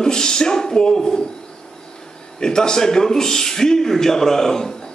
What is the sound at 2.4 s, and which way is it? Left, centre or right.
A man's voice, centre.